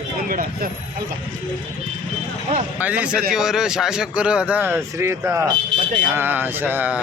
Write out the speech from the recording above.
ಮಾಜಿ ಸಚಿವರು, ಶಾಸಕರು ಆದ ಶ್ರೀಯುತ.